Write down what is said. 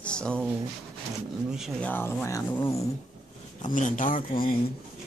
So let me show y'all around the room. I'm in a dark room.